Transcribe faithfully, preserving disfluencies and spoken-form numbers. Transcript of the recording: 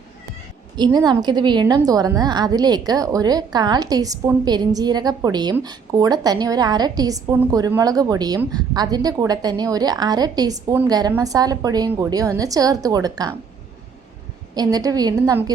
ഇനി നമുക്കിത് വീണ്ടും തുറന്ന് അതിലേക്ക് ഒരു കാൽ ടീസ്പൂൺ പെരിഞ്ജീരകപ്പൊടിയും കൂടെ തന്നെ ഒരു അര ടീസ്പൂൺ കുരുമുളക് പൊടിയും അതിന്റെ കൂടെ തന്നെ ഒരു അര ടീസ്പൂൺ ഗരം മസാലപ്പൊടിയും കൂടി ഒന്ന് ചേർത്ത് കൊടുക്കാം. എന്നിട്ട് വീണ്ടും നമുക്ക്.